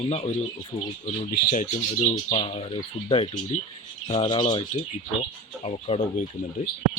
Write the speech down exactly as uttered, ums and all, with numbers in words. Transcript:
ഒരു ഒരു ഡിഷായിട്ടും ഒരു ഒരു ഫുഡായിട്ടും കൂടി ധാരാളമായിട്ട് ഇപ്പോൾ അവക്കാഡോ ഉപയോഗിക്കുന്നുണ്ട്.